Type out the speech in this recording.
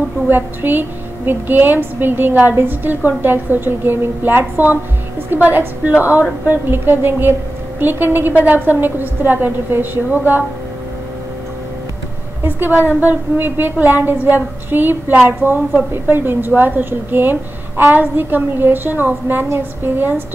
To Web3 with games, building a digital contact social gaming platform. इसके बाद explore पर click कर देंगे। क्लिक करने के बाद आपके सामने कुछ इस तरह का इंटरफेस शो होगा। इसके बाद number Picland is Web3 platform for people to enjoy social game as the culmination of many experienced।